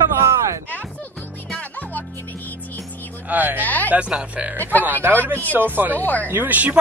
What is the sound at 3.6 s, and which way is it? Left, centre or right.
Speech, left.